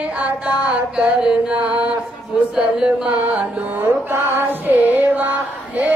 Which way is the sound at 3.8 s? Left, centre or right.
Right.